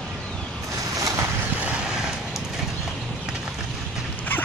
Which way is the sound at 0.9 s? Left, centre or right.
Right.